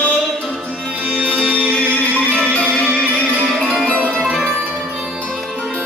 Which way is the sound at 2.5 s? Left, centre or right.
Left.